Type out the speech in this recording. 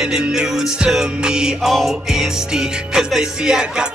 Sending nudes to me on Insta, 'cause they see I got.